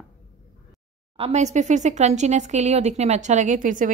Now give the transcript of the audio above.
अब मैं इस पर फिर से क्रंचीनेस के लिए और दिखने में अच्छा लगे फिर से।